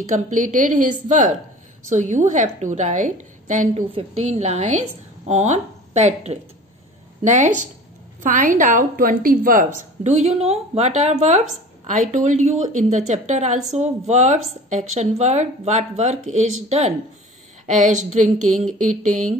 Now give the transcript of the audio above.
Completed his work. So you have to write 10 to 15 lines on Patrick. Next, find out 20 verbs. Do you know what are verbs? I told you in the chapter also, verbs, action word, what work is done, as drinking, eating.